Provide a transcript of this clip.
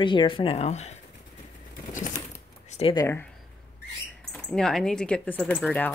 Here for now. Just stay there. No, I need to get this other bird out.